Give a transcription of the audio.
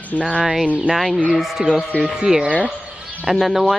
Nine ewes to go through here. And then the one